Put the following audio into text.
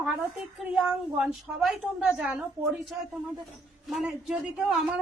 ভারতী ক্রীড়াঙ্গন সবাই তোমরা জানো, পরিচয় তোমাদের, মানে যদি কেউ আমার।